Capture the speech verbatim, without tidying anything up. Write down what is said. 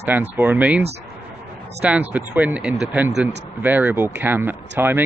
Stands for and means. Stands for Twin Independent Variable Cam Timing.